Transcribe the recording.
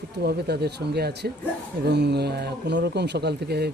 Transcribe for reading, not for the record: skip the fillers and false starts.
ভাবে তাদের সঙ্গে আছে এবং কোনো রকম সকাল থেকে।